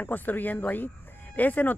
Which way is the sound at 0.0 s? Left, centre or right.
Left.